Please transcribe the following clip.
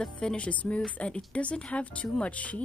The finish is smooth and it doesn't have too much sheen.